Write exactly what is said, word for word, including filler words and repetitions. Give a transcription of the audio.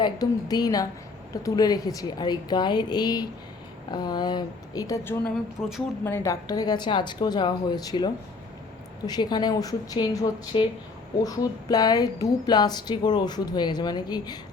একদম দিই না, ওটা তুলে রেখেছি। আর এই গায়ের এই এটার জন্য আমি প্রচুর মানে ডাক্তারের কাছে আজকেও যাওয়া হয়েছিল, তো সেখানে ওষুধ চেঞ্জ হচ্ছে, ওষুধ প্রায় দু প্লাস্টিক ওর ওষুধ হয়ে গেছে, মানে কি।